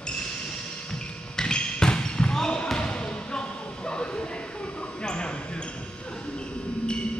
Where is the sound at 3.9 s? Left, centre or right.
Left.